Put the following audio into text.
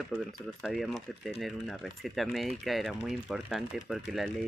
Porque nosotros sabíamos que tener una receta médica era muy importante porque la ley